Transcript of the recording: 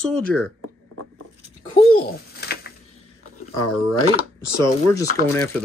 Soldier. Cool. All right, so we're just going after the